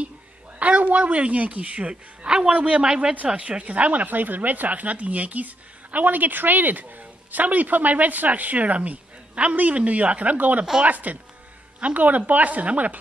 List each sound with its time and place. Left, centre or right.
0.6 s speech: right
2.8 s speech: right
10.6 s speech: right
10.9 s speech: right